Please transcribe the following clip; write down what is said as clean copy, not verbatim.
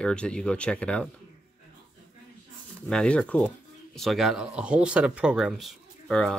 Urge that you go check it out. Man, these are cool. So I got a whole set of programs, or